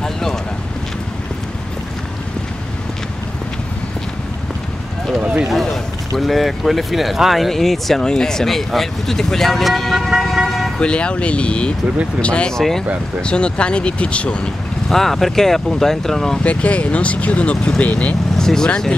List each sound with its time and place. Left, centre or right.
0.0 s boat: centre
5.5 s speech: centre
10.1 s vehicle: centre
10.8 s speech: left
12.5 s speech: centre
13.2 s speech: left
14.9 s speech: centre
16.4 s speech: left
18.4 s speech: centre